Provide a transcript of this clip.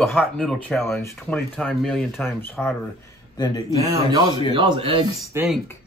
A hot noodle challenge, 20 times, million times hotter than to eat. Damn, y'all's eggs stink.